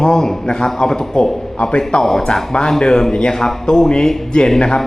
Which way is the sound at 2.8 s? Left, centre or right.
Left.